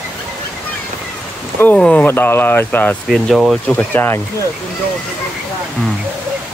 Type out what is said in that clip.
អូមកដល់ហើយបាទស្ពានយោលជួសកចាញ នេះស្ពានយោលជួសកចាញ។